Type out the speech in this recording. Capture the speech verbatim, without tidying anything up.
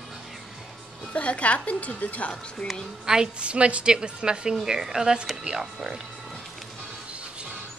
What the heck happened to the top screen? I smudged it with my finger. Oh, that's gonna be awkward.